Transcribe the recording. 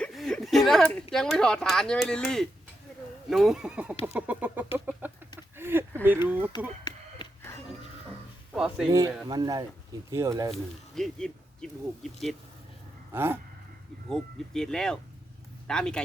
ดีนะ ยังไม่ถอดฐานใช่ไหมลิลลี่ ไม่รู้ หนู ว่าสิง นี่ เลย มันได้กี่เที่ยวแล้วนี่ 26 27 ฮะ 26 27แล้ว ตามีไก่